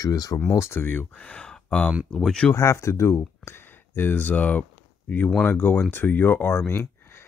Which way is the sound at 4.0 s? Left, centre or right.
Left.